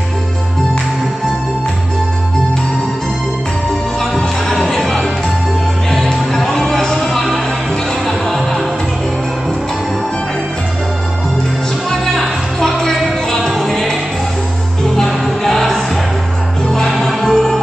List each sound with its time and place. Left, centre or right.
4.5 s music: centre
6.0 s music: centre
7.0 s music: centre
11.9 s music: centre
15.0 s music: centre